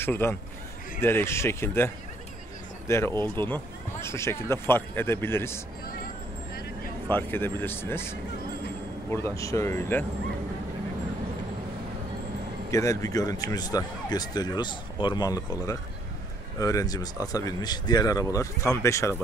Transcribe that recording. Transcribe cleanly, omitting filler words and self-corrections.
Şuradan dere şu şekilde dere olduğunu şu şekilde fark edebiliriz. Fark edebilirsiniz. Buradan şöyle genel bir görüntümüzü de gösteriyoruz ormanlık olarak. Öğrencimiz ata binmiş. Diğer arabalar tam 5 araba.